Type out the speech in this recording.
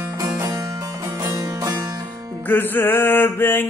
Kızı ben.